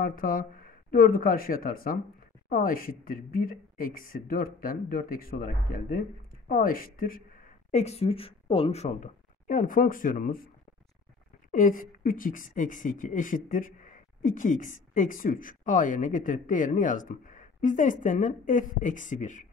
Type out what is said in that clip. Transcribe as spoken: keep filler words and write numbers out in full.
Artı a. dördü karşıya atarsam a eşittir bir eksi dörtten dört eksi olarak geldi. A eşittir eksi üç olmuş oldu. Yani fonksiyonumuz f üç x eksi iki eşittir iki x eksi üç. A yerine getirip değerini yazdım. Bizden istenilen f eksi bir.